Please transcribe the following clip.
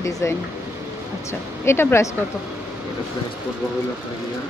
Design. আচ্ছা, এটা price কত? এটা প্রাইস পড়বে হলো আপনার গিয়ে।